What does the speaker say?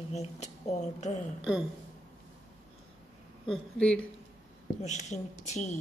Right order. Read. Brushing teeth.